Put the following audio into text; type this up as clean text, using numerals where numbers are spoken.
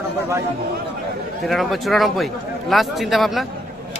93 94 last চিন্তা ভাবনা।